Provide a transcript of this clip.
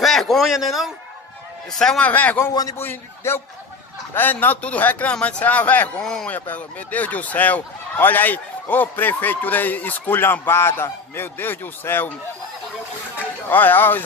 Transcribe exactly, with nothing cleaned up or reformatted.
Vergonha, não é não? Isso é uma vergonha, o ônibus deu... É não, tudo reclamando, isso é uma vergonha, meu Deus do céu. Olha aí, ô prefeitura esculhambada, meu Deus do céu. Olha, olha.